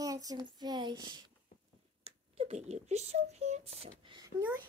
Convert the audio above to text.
Handsome face. Look at you, you're so handsome. You're